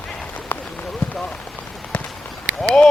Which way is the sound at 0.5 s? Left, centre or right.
Left.